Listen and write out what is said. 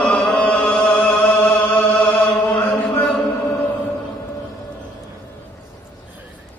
أكبر.